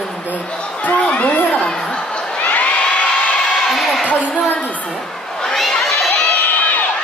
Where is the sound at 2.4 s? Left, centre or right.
Left.